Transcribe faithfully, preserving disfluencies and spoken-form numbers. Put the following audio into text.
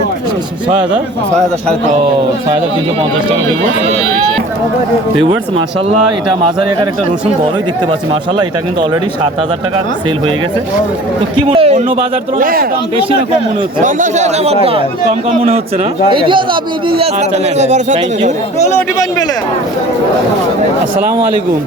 ছয় হাজার ছয় হাজার সাড়ে ও ছয় হাজার তিনশো পঞ্চাশ টাকা। ভিউয়ার্স ভিউয়ার্স মাশাল্লাহ, এটা মাঝারি আকার একটা রসুন বড়ই দেখতে পাচ্ছি মাশাল্লাহ। এটা কিন্তু অলরেডি সাত হাজার টাকা সেল হয়ে গেছে। তো কি মনে, অন্য বাজার তুলনায় আজকে দাম বেশি না কম মনে হচ্ছে? কম কম মনে হচ্ছে না? আচ্ছা, thank you. আসসালামু আলাইকুম।